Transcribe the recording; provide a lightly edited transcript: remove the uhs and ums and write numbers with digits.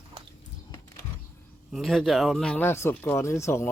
แค่จะเอานางรากสดก่อนนี่200